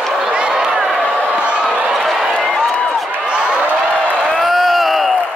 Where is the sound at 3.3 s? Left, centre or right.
Right.